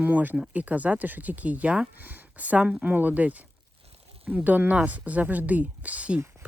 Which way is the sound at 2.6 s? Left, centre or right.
Right.